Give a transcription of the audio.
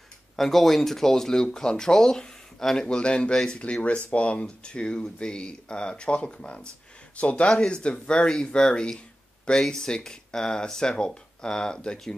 And go into closed loop control, and it will then basically respond to the throttle commands. So that is the very, very basic setup that you